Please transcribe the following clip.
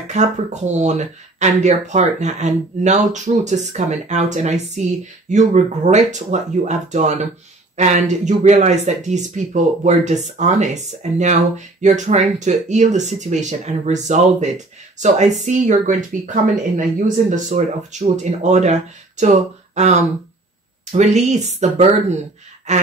Capricorn and their partner, and now truth is coming out, and I see you regret what you have done, and you realize that these people were dishonest, and now you're trying to heal the situation and resolve it. So I see you're going to be coming in and using the sword of truth in order to release the burden.